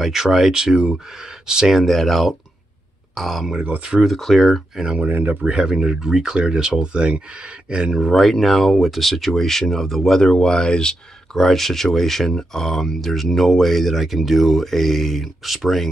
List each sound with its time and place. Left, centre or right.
0.0 s speech: centre
0.5 s speech: centre
1.7 s speech: centre
4.8 s speech: centre
5.3 s speech: right
7.9 s speech: centre
8.2 s speech: centre
11.3 s speech: centre